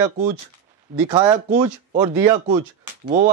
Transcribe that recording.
कुछ दिखाया कुछ और दिया कुछ, वो।